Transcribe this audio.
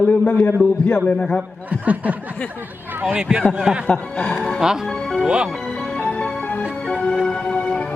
ลืมนักเรียนดูเพียบเลยนะครับ เอานี่เปลี่ยนตัวนะ ฮะ หัว